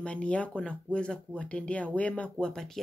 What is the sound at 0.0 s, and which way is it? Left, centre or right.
Speech, left.